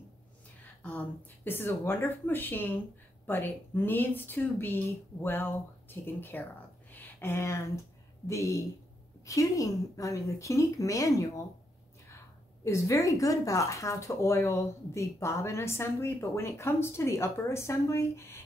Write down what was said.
This is a wonderful machine, but it needs to be well taken care of. And the Qnique manual is very good about how to oil the bobbin assembly, but when it comes to the upper assembly,